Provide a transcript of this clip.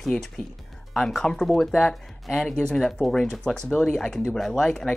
PHP. I'm comfortable with that, and it gives me that full range of flexibility. I can do what I like, and I